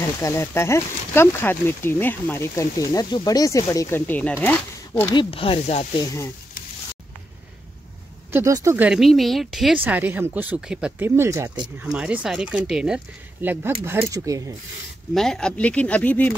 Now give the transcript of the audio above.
हल्का रहता है। कम खाद मिट्टी में हमारे कंटेनर, जो बड़े से बड़े कंटेनर हैं, वो भी भर जाते हैं। तो दोस्तों गर्मी में ढेर सारे हमको सूखे पत्ते मिल जाते हैं। हमारे सारे कंटेनर लगभग भर चुके हैं। मैं अब लेकिन अभी भी